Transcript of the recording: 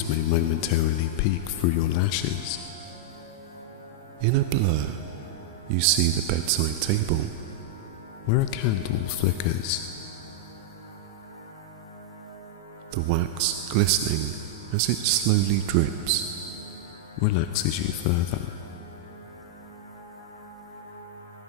May momentarily peek through your lashes. In a blur, you see the bedside table where a candle flickers, the wax glistening as it slowly drips, relaxes you further.